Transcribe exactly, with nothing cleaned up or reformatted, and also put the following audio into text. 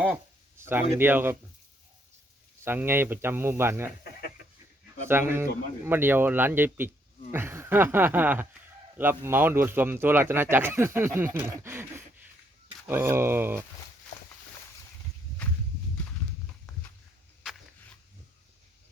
สั่งเดียวครับ สั่งไงประจำหมู่บ้านเนี่ย สั่ง มาเดียวหลานยายปิก รับเหมาดูดสวมตัวราชอาณาจักร โอ้